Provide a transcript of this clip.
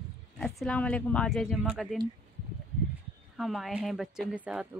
अस्सलाम वालेकुम। आज है जुम्मा का दिन, हम आए हैं बच्चों के साथ।